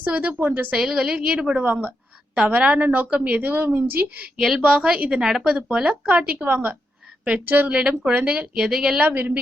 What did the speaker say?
போன்ற செயல்களில் ஈடுபடுவாங்க. தவறான நோக்கம் எதுவுமின்றி இயல்பாக இது நடப்பது போல காட்டிக்குவாங்க. பெற்றோர்களிடம் குழந்தைகள் எதையெல்லாம் விரும்பி